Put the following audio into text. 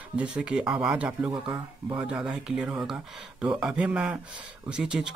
जिससे कि आवाज़ आप लोगों का बहुत ज़्यादा ही क्लियर होगा। तो अभी मैं उसी चीज़।